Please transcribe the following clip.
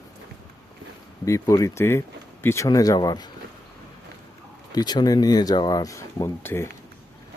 বিপরীতে পিছনে যাওয়ার, পিছনে নিয়ে যাওয়ার মধ্যে।